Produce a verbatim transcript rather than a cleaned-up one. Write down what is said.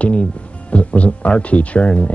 Jeannie was an art teacher, and,